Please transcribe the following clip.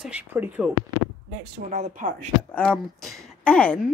It's actually pretty cool. Next to another pirate ship. And.